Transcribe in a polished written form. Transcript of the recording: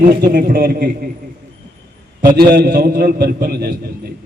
చూస్తాం ఇప్పటివరకు 16 సంవత్సరాలు పరిపాలన చేస్తుంది.